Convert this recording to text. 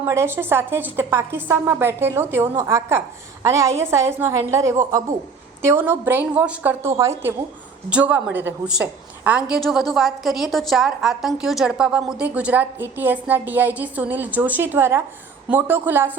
મળે છે. સાથે જ તે પાકિસ્તાનમાં બેઠેલો તેઓનો આકા અને આઈએસઆઈએસનો હેન્ડલર એવો અબુ તેઓનો બ્રેઇન વોશ કરતું હોય તેવું જોવા મળી રહ્યું છે. આ અંગે જો વધુ વાત કરીએ તો ચાર આતંકીઓ ઝડપાવા મુદ્દે ગુજરાત એટીએસના ડીઆઈજી સુનિલ જોશી દ્વારા મોટો ખુલાસો.